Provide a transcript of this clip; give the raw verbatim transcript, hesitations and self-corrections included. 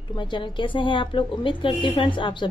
To my channel. कैसे हैं आप लोग? उम्मीद करती हूँ फ्रेंड्स आप सब।